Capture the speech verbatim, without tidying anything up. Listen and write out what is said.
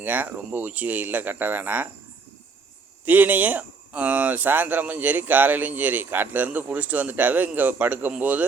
ரொம்ப உச்சி வெயிலில் கட்ட வேணாம். தீனியும் சாயந்தரமும் சரி காலையிலையும் சரி காட்டிலேருந்து பிடிச்சிட்டு வந்துட்டாவே இங்கே படுக்கும்போது.